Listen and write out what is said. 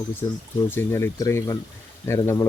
ചോദിച്ചു കഴിഞ്ഞാൽ ഇത്രയും നേരം നമ്മൾ.